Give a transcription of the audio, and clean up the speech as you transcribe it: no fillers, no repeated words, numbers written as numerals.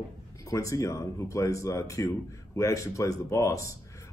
Quincy Young, who plays Q, who actually plays the boss.